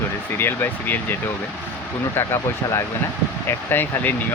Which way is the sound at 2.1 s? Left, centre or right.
Left.